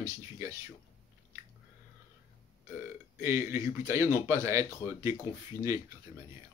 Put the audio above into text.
Signification. Et les jupitériens n'ont pas à être déconfinés, d'une certaine manière.